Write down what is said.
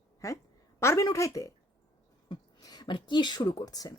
হ্যাঁ, পারবেন উঠাইতে? মানে কি শুরু করছেন?